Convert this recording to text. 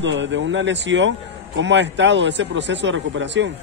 De una lesión, ¿cómo ha estado ese proceso de recuperación?